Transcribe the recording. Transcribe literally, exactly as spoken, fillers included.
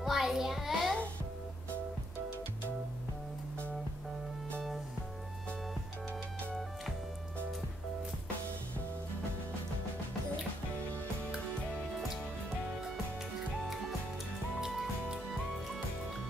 Wire.